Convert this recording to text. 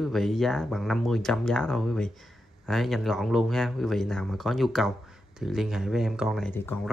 Quý vị, giá bằng 50% giá thôi quý vị. Đấy, nhanh gọn luôn ha. Quý vị nào mà có nhu cầu thì liên hệ với em, con này thì còn.